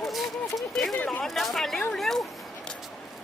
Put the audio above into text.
เร็วร้อนแล้วไปเร็วเร็ว